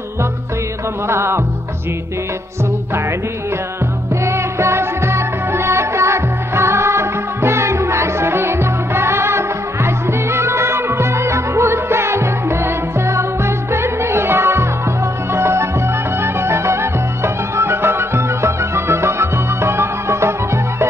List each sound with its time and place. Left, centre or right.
1.0 s music: right
4.1 s music of bollywood: right